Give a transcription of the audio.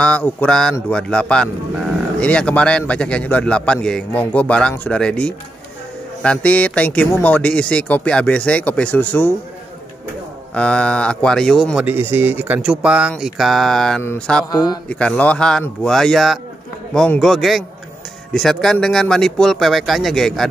Ukuran 28. Nah, ini yang kemarin banyak yang 28, geng. Monggo, barang sudah ready. Nanti tangkimu mau diisi kopi ABC, kopi susu, akuarium mau diisi ikan cupang, ikan sapu, ikan lohan, buaya. Monggo, geng. Disetkan dengan manipul PWK-nya, geng.